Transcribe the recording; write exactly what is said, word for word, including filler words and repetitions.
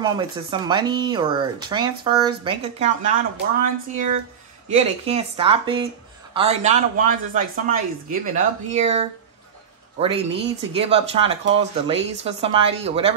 Moment to some money or transfers, bank account, Nine of Wands here. Yeah, they can't stop it. All right, Nine of Wands is like somebody is giving up here, or they need to give up trying to cause delays for somebody or whatever.